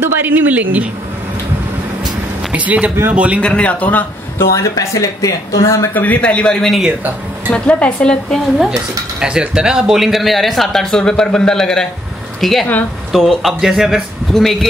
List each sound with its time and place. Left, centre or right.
0.0 s speech: right
2.5 s speech: centre
3.3 s a woman's voice: centre
4.4 s speech: left
5.9 s a woman's voice: left
9.2 s speech: centre
14.3 s speech: centre